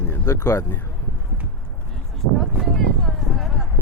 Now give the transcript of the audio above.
Dokładnie.